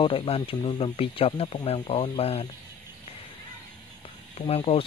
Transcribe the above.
ឲ្យបានចំនួន7ចប់ណាពុកម៉ែបងប្អូនបាទពុកម៉ែបងប្អូន។